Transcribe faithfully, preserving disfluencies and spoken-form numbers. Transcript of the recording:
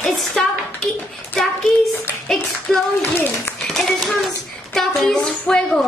It's Taki, Takis Explosions. And this one's Takis Fuego.